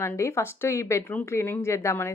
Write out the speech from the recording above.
అండి. ఫస్ట్ ఈ bedroom cleaning చేద్దామని.